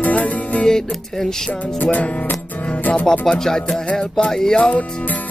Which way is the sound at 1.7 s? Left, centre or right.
Left.